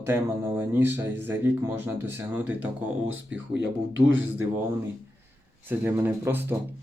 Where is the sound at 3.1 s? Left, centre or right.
Right.